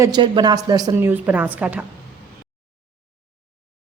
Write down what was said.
Gajjar, Banas Darshan news, Banaskantha.